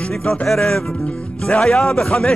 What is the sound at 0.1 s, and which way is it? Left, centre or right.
Music, centre.